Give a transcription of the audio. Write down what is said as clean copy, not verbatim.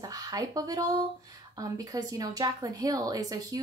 The hype of it all, because, you know, Jaclyn Hill is a